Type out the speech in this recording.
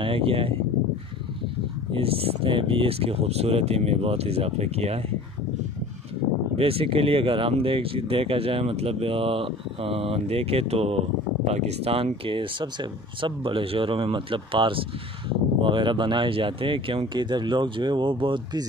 गया है। इसने भी इसकी खूबसूरती में बहुत इजाफा किया है। बेसिकली अगर हम देखा जाए, मतलब देखें तो पाकिस्तान के सबसे सब बड़े शहरों में मतलब पार्क्स वगैरह बनाए जाते हैं, क्योंकि इधर लोग जो है वो बहुत बिजी।